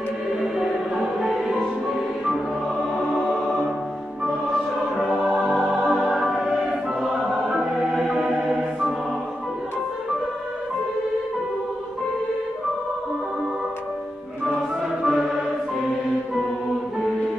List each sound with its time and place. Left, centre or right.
0.6 s music: centre
3.2 s music: centre
5.3 s music: centre
5.9 s music: centre
15.0 s music: centre